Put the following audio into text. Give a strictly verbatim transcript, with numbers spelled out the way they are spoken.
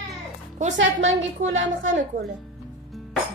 Ko'rsat menga kolani, qani kola?